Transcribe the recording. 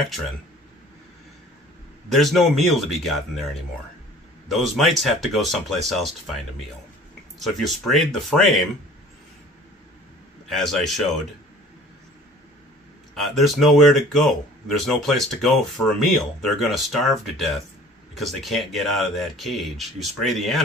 Vectrin, there's no meal to be gotten there anymore. Those mites have to go someplace else to find a meal. So if you sprayed the frame, as I showed, there's nowhere to go. There's no place to go for a meal. They're going to starve to death because they can't get out of that cage. You spray the